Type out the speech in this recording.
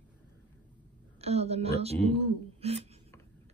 Oh, the mouse. Ooh. Ooh.